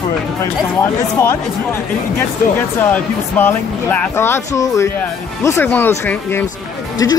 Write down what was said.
To play with someone. It's fun. It gets people smiling, laughing. Oh, absolutely. Yeah. Looks like one of those games. Did you